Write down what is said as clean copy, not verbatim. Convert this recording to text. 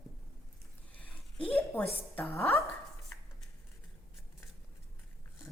І ось так.